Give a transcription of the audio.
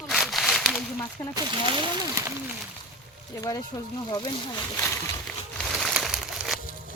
এই যে মাঝখানে একটা ঝড় হলো না, এবারে সজনে হবে না আমাদের।